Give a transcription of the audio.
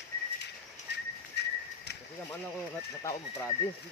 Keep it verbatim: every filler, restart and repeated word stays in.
Kasi naman ako natao mo province.